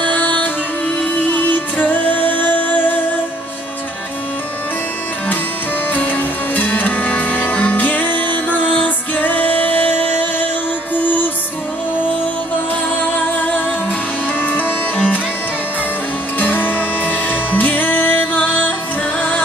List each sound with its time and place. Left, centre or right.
0.0 s music: left
5.9 s music: left
13.4 s music: left
16.3 s music: left